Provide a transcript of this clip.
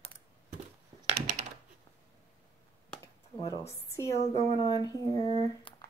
A little seal going on here.